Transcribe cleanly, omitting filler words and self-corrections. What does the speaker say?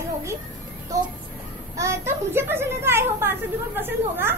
होगी। तो मुझे पसंद है तो I hope आप सभी को पसंद होगा।